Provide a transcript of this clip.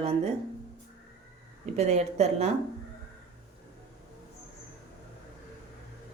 வந்து இப்போ இதை எடுத்துடலாம்.